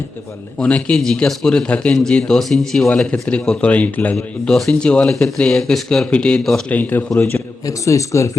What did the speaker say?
অনেকেই জিজ্ঞাসা করে থাকেন যে 10 ইঞ্চি ওয়ালের ক্ষেত্রে কতটা ইট লাগে। 10 ইঞ্চি ওয়ালের ক্ষেত্রে 1 স্কোয়ার ফিটে 10টা ইটের প্রয়োজন। 100 স্কোয়ার।